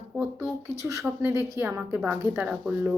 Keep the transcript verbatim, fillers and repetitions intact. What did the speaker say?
কত কিছু স্বপ্নে দেখি আমাকে বাঘে তাড়া করলো।